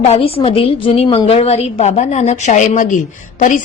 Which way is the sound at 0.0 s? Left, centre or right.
Left.